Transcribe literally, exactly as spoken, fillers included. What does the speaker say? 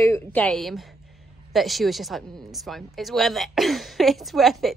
Game that she was just like, mm, it's fine, it's worth it. It's worth it.